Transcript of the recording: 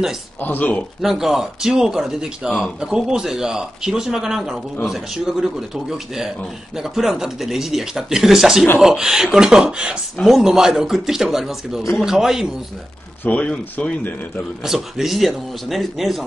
ないです。あ、そう。なんか地方から出てきた高校生が、広島かなんかの高校生が修学旅行で東京来て、なんかプラン立ててレジディア来たっていう写真をこの門の前で送ってきたことありますけど、そんな可愛いもんですね。そういうんだよね、多分ね。あ、そう、レジディアのものでした。ネルさん。